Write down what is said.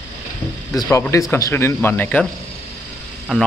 This property is constructed in 1 acre and